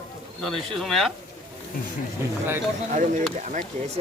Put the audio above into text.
ఏమైనా ఇష్యూస్ ఉన్నాయా? రైట్. అది.